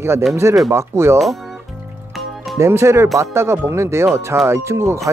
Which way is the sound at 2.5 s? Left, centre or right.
Right.